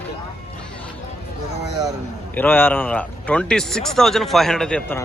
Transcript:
26.5, 26,500 అయితే చెప్తున్నాను.